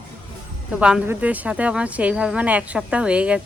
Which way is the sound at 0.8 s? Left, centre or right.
Centre.